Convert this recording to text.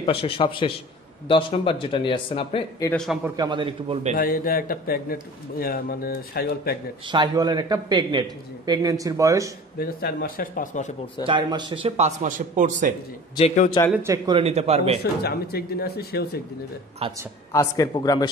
পাশে সবশেষ 10 নম্বর যেটা নিয়ে আসছেন আপনি, এটা সম্পর্কে আমাদের একটু বলবেন। ভাই এটা একটা প্রেগনেন্ট, মানে শাহিওয়াল প্রেগনেন্ট। শাহিওয়ালের একটা প্রেগনেন্ট। প্রেগন্যান্সির বয়স 4 মাস শেষ 5 মাসে পড়ছে। 4 মাস শেষে 5 মাসে পড়ছে। যে কেউ চাইলে চেক করে নিতে পারবে। অবশ্যই, আমি চেক দিনে আসি, সেও চেক দিয়ে নেবে। আচ্ছা, আজকের প্রোগ্রামের।